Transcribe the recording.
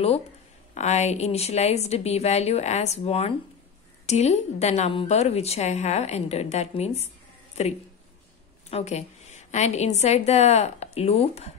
Loop, I initialized b value as 1 till the number which I have entered, that means 3. Okay, and inside the loop